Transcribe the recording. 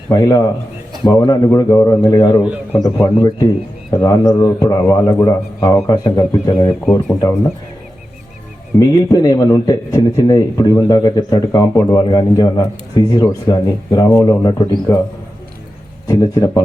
మహిళా భవనాన్ని కూడా గౌరవ ఎమ్మెల్యే గారు కొంత ఫండ్ పెట్టి రానున్న రోజు కూడా వాళ్ళకు కూడా అవకాశం కల్పించాలని కోరుకుంటా ఉన్నా. మిగిలిపోయిన ఏమైనా ఉంటే చిన్న చిన్న, ఇప్పుడు ఇవన్ దాకా చెప్పినట్టు కాంపౌండ్ వాళ్ళు కానీ, ఇంకేమైనా సీసీ రోడ్స్ కానీ, గ్రామంలో ఉన్నటువంటి ఇంకా చిన్న చిన్న పనులు.